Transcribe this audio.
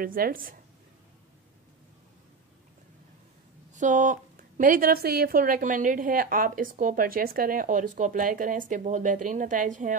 Results. सो मेरी तरफ से ये फुल रिकमेंडेड है, आप इसको परचेज़ करें और इसको अप्लाई करें, इसके बहुत बेहतरीन नताइज हैं।